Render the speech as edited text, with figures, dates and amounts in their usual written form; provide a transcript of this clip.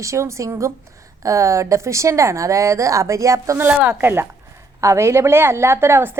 മഗ്നീഷ്യവും സിങ്കും deficient ആണ്. അതായത് അപര്യാപ്തം എന്നുള്ള വാക്കല്ല, അവൈലബിളേ അല്ലാത്തൊരവസ്ഥ.